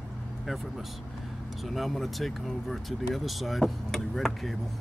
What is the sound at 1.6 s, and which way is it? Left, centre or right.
Speech, centre.